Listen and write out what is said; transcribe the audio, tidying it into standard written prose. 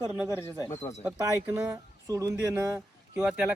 करणं गरजेचं आहे. महत्वाचं आहे. फक्त ऐकणं, सोडून देणं किंवा त्याला.